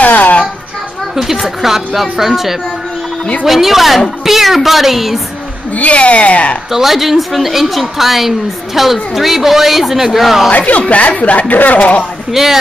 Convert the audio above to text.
Who gives a crap about friendship? When you have beer buddies! Yeah! The legends from the ancient times tell of three boys and a girl. I feel bad for that girl. Yeah.